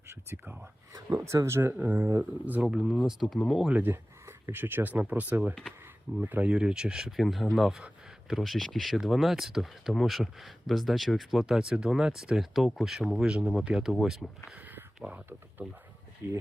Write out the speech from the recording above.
Що цікаво. Ну, це вже зроблено на наступному огляді. Якщо чесно, просили Дмитра Юрійовича, щоб він гнав трошечки ще 12-ту, тому що без здачі в експлуатацію 12-ї толку, що ми виженемо 5-8. Багато. Тобто, і